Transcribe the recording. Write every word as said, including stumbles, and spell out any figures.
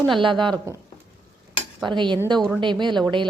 நல்லா தான் இருக்கும். பாருங்கள், எந்த உருண்டையுமே இதில் உடையில.